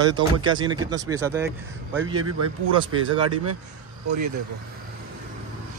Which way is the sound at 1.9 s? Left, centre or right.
Right.